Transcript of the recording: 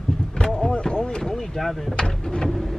Only Davin.